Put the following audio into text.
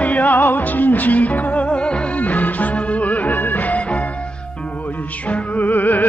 要紧紧跟随，我已学。